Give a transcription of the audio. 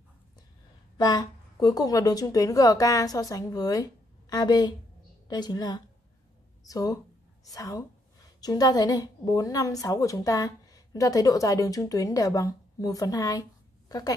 Và cuối cùng là đường trung tuyến GK so sánh với AB. Đây chính là số 6. Chúng ta thấy này, 4, 5, 6 của chúng ta. Chúng ta thấy độ dài đường trung tuyến đều bằng 1/2 các cạnh.